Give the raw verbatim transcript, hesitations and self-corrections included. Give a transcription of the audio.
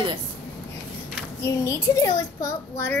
This. You need to do is put water.